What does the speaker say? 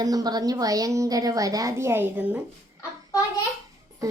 എന്നും പറഞ്ഞ് ഭയങ്കര പരാതിയായിരുന്നു.